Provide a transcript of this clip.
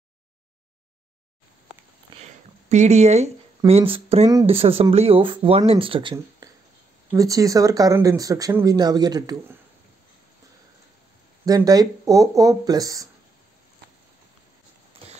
PDI means print disassembly of one instruction, which is our current instruction we navigated to. Then type OO plus.